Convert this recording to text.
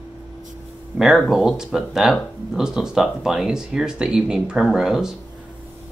Marigolds, but those don't stop the bunnies. Here's the evening primrose.